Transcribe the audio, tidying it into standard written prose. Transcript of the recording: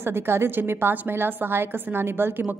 अधिकारी, जिनमें 5 महिला सहायक सेनानी बल के।